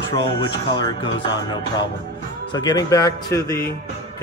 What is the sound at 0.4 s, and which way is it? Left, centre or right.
Speech, centre.